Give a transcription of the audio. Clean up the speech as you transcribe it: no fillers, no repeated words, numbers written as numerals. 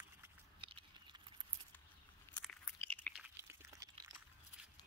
(no speech)